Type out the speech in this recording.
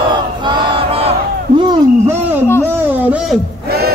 윤석열을.